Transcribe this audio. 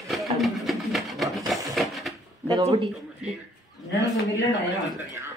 देखो बड़ी।